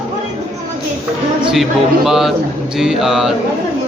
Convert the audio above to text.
Shri Brahmaji আর।